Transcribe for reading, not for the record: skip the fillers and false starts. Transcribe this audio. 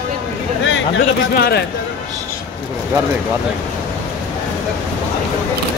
हम लोग का बीच में आ रहा है। बाद में।